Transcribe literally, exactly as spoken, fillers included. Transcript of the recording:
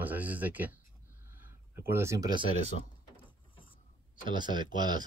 Así es de que recuerda siempre hacer eso. Hacer las adecuadas.